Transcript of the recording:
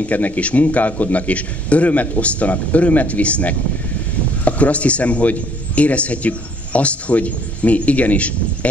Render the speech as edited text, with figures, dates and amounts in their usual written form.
És munkálkodnak, és örömet osztanak, örömet visznek, akkor azt hiszem, hogy érezhetjük azt, hogy mi igenis.